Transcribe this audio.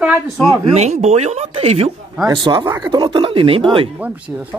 Só, viu? Nem boi eu notei, viu? Hã? É só a vaca, tô notando ali, nem boi. Não, boi não precisa, só.